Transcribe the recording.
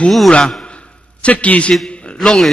服务啦，这其实拢会。